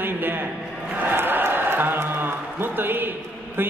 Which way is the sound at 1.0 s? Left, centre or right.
Right.